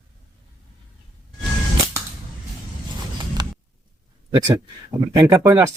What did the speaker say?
দেখছেন, আমার anchor point আসছে।